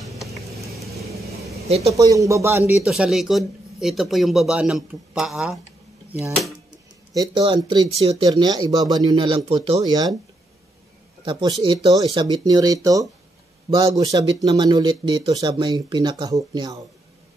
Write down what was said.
Ito po yung babaan dito sa likod. Ito po yung babaan ng paa. Yan. Ito ang thread shooter niya. Ibaba niyo na lang po to. Yan. Tapos ito, isabit niyo rito. Bago sabit naman ulit dito sa may pinaka-hook niya. Oh.